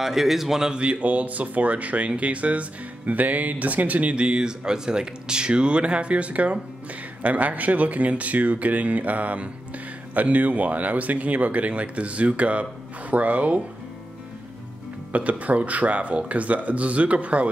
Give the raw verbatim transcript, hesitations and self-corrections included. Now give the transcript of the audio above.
Uh, it is one of the old Sephora train cases. They discontinued these, I would say like two and a half years ago. I'm actually looking into getting um, a new one. I was thinking about getting like the Zuca Pro, but the Pro Travel, because the, the Zuca Pro